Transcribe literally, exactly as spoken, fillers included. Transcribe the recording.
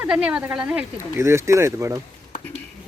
ಧನ್ಯವಾದಗಳನ್ನು ಹೇಳ್ತಿದ್ದೇನೆ. ಇದು ಎಷ್ಟು ದಿನ ಆಯಿತು ಮೇಡಮ್?